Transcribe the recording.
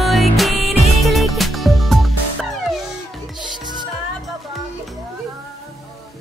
Kinikilig.